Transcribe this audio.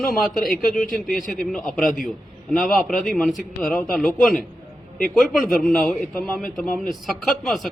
માત્ર એક જ હોય છે ને તે છે તેમનો અપરાધીઓ. અને આવા અપરાધી માનસિકતા ધરાવતા લોકોને, એ કોઈ પણ ધર્મના હોય, એ તમામે તમામને સખતમાં સખત.